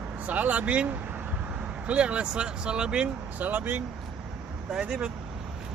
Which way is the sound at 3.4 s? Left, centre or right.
Right.